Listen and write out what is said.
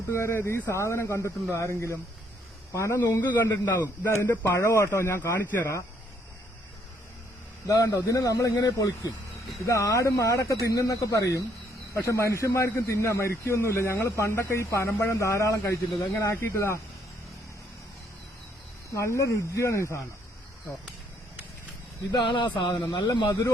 കൂട്ടുകാരെ, ഈ സാധനം കണ്ടിട്ടുണ്ടോ ആരെങ്കിലും? പന നൊങ്ക് കണ്ടിട്ടുണ്ടാവും. ഇത് അതിന്റെ പഴമാട്ടോ, ഞാൻ കാണിച്ചു തരാം. ഇതാ കണ്ടോ, ഇതിനെ നമ്മളിങ്ങനെ പൊളിക്കും. ഇത് ആടും ആടൊക്കെ തിന്നുന്നൊക്കെ പറയും, പക്ഷെ മനുഷ്യന്മാർക്കും തിന്നാ, മരിക്കൊന്നുമില്ല. ഞങ്ങൾ പണ്ടൊക്കെ ഈ പനമ്പഴം ധാരാളം കഴിച്ചിട്ടുണ്ട്. അങ്ങനെ ആക്കിയിട്ടതാ, നല്ല രുചിയാണ് ഈ സാധനം. ഇതാണ് ആ സാധനം, നല്ല മധുരം.